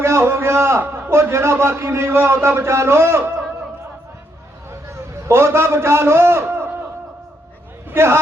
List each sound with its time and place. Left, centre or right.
0.0 s a man's voice: right
5.3 s a man's voice: right
7.9 s speech: right